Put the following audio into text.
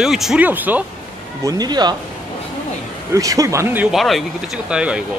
여기 줄이 없어? 뭔 일이야? 여기 맞는데 이거 봐라. 여기 그때 찍었다 얘가 이거.